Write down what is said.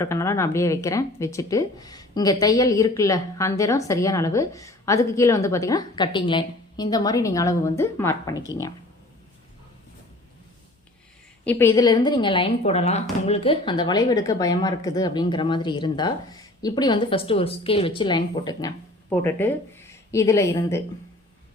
இருக்கனால நான் அப்படியே வைக்கிறேன். வச்சுட்டு இங்கே தையல் இருக்குல்ல, அந்த இடம் சரியான அளவு, அதுக்கு கீழே வந்து பார்த்திங்கன்னா கட்டிங் லைன், இந்த மாதிரி நீங்கள் அளவு வந்து மார்க் பண்ணிக்கிங்க. இப்போ இதிலிருந்து நீங்கள் லைன் போடலாம். உங்களுக்கு அந்த வளைவு எடுக்க பயமாக இருக்குது அப்படிங்கிற மாதிரி இருந்தால் இப்படி வந்து ஃபஸ்ட்டு ஒரு ஸ்கேல் வச்சு லைன் போட்டுக்கங்க. போட்டுட்டு இதில் இருந்து